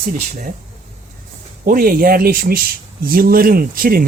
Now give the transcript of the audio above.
Silişle oraya yerleşmiş yılların kirini.